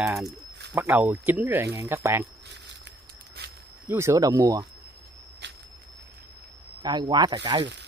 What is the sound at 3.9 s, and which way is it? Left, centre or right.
Speech, right.